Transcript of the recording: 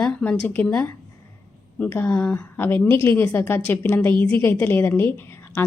మంచం కింద ఇంకా అవన్నీ క్లీన్ చేశారు. కాదు చెప్పినంత ఈజీగా అయితే లేదండి.